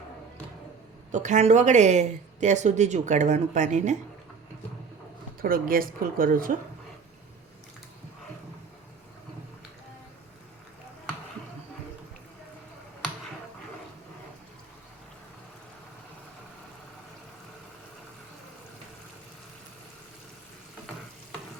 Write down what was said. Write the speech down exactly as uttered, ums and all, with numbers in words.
તો ખાંડ વગડે ત્યાં સુધી જ ઉકાળવાનું પાણીને. થોડો ગેસ ફૂલ કરું છું.